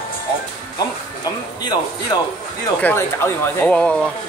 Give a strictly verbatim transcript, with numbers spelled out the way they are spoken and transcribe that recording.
好，咁咁呢度呢度呢度 OK 幫你搞掂佢先。好啊好啊好啊。